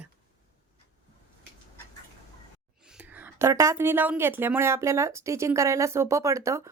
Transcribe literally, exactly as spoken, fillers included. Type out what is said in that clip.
तर टाचणी लावून घेतल्यामुळे आपल्याला स्टिचिंग करायला सोपं पडतं.